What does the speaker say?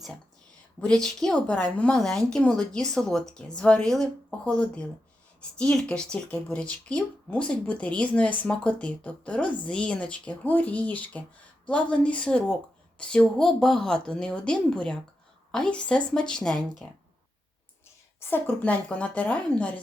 Бурячки обираємо маленькі, молоді, солодкі. Зварили, охолодили. Стільки ж, стільки бурячків мусить бути різної смакоти, тобто родзиночки, горішки, плавлений сирок. Всього багато, не один буряк, а й все смачненьке. Все крупненько натираємо, нарізаємо.